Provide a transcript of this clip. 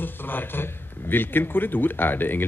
Som verktøy. Hvilken korridor er det, Engel?